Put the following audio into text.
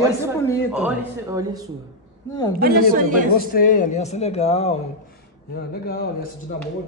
Aliança é bonita. Olha a sua. Não, bonita, eu gostei, aliança é legal. É legal, aliança de namoro.